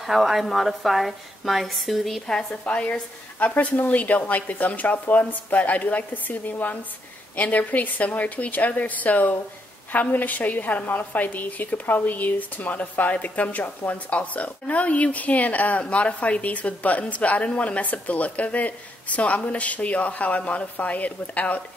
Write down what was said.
How I modify my Soothie pacifiers. I personally don't like the gumdrop ones, but I do like the Soothie ones, and they're pretty similar to each other, so how I'm going to show you how to modify these, you could probably use to modify the gumdrop ones also. I know you can modify these with buttons, but I didn't want to mess up the look of it, so I'm going to show you all how I modify it without.